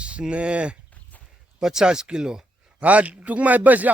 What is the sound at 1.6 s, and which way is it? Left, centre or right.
Speech, centre.